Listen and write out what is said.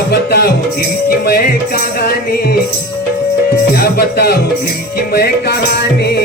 बताऊं भीम की मैं कहानी, क्या बताऊं भीम की मैं कहानी.